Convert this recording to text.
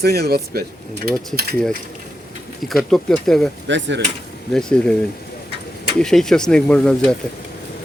Синя 25. 25. І картопля в тебе? 10 гривень. 10 гривень. І ще й часник можна взяти.